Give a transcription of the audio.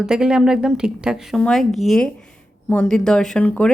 বলতে গেলে আমরা একদম ঠিকঠাক সময় গিয়ে মন্দির দর্শন করে।